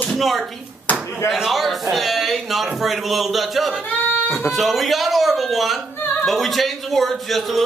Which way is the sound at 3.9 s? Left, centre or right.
Left.